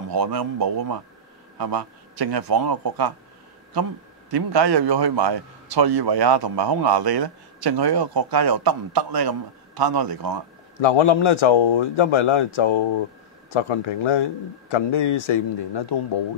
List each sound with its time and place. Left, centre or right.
0.1 s a man's voice: right
4.3 s a man's voice: right
10.8 s a man's voice: left